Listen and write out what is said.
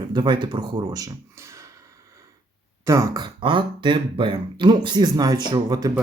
Давайте про хороше. Так, АТБ. Ну, всі знають, що в АТБ.